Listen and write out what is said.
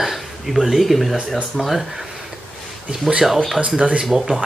Überlege mir das erstmal. Ich muss ja aufpassen, dass ich es überhaupt noch